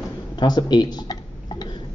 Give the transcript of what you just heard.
Toss up 8.